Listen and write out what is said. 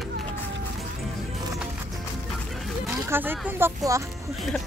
가서 이쁨 받고 와.